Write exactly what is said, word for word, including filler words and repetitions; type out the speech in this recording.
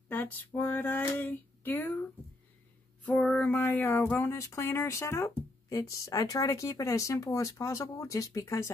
That's what I do for my uh, wellness planner setup. It's I try to keep it as simple as possible just because